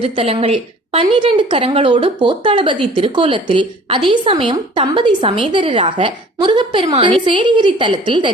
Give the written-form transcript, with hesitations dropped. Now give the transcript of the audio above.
திருத்தலங்கள். 12 கரங்களோடு போத்தளபதி திருக்கோலத்தில் அதே சமயம் தம்பதி சமேதரராக முருகப்பெருமானை சேரிகிரி தலத்தில்.